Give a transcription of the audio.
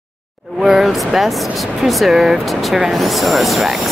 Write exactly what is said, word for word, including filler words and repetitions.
The world's best preserved Tyrannosaurus Rex.